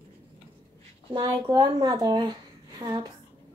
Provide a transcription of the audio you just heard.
My grandmother helps.